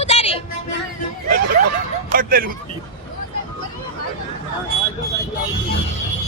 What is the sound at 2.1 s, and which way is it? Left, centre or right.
Speech, right.